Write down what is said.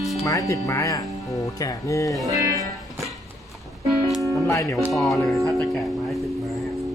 ไม้ติดไม้อ่ะโอ้แกะนี่ น้ำลายเหนียวคอเลยถ้าจะแกะไม้ติดไม้อะ